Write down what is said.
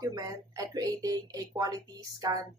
And creating a quality scanned